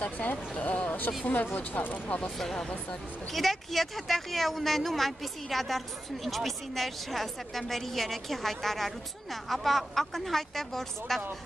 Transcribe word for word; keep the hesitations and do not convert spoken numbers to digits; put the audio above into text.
Սարգսյանի հետ շփվում է ոչ հավասար հավասարի։ Գիտեք, եթե տեղի է ունենում այնպիսի իրադարձություն, ինչպիսին էր սեպտեմբերի երեքի հայտարարությունը, ապա ակնհայտ է, որ ստեղ